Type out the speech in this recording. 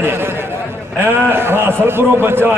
ایہہ حاصل پوروں بچہ۔